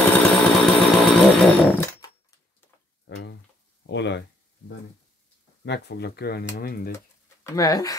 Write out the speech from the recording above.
Olaj. Dani. Meg foglak ölni, na mindegy. Mert?